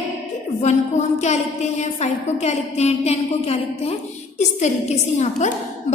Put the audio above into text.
1 को हम क्या लिखते हैं, 5 को क्या लिखते हैं, 10 को क्या लिखते हैं, इस तरीके से यहाँ पर।